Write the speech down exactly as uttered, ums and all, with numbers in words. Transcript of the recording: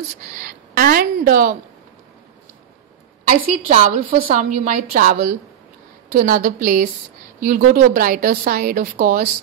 And, uh, I see travel for some. You might travel to another place. You'll go to a brighter side, of course.